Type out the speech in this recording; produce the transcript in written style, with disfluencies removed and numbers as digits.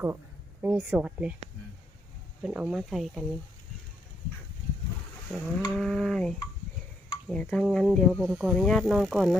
ก็นี่สอดเนี่ย เพิ่นเอามาใส่กันนี่ ว้าย เดี๋ยวถ้างั้นเดี๋ยวผมขออนุญาตนอนก่อนนะ